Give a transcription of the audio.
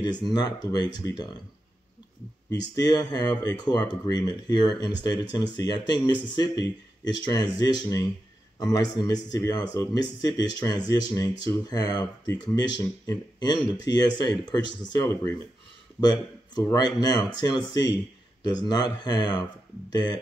It is not the way to be done. We still have a co-op agreement here in the state of Tennessee. I think Mississippi is transitioning. I'm licensed in Mississippi also. Mississippi is transitioning to have the commission in the PSA, the purchase and sale agreement. But for right now, Tennessee does not have that.